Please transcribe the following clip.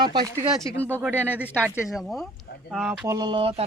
ఫస్ట్గా చికెన్ పకోడీ అనేది స్టార్ట్ చేసాము. పొలంలో.